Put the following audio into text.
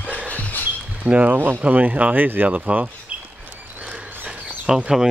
No, I'm coming. Oh, here's the other path. I'm coming.